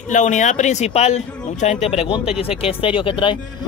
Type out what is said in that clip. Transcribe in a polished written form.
La unidad principal, mucha gente pregunta y dice qué estéreo que trae.